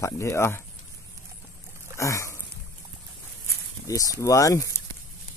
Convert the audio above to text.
Phat di a. This one.